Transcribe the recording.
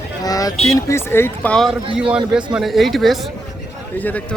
3 piece 8 পাওয়ার B1 base, মানে 8 base. এই যে দেখতে।